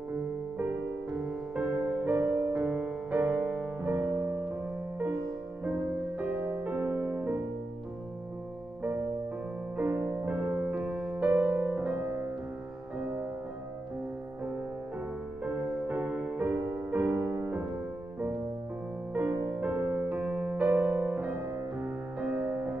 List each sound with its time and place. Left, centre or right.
1.5 s music: centre
3.8 s music: right
5.6 s music: centre
9.8 s music: right
15.4 s music: centre
16.5 s music: right
19.1 s music: right